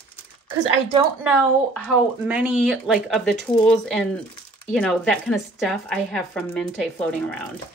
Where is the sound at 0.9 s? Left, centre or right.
Centre.